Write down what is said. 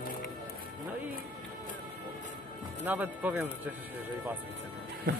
No i nawet powiem, że cieszę się, że i Was widzę.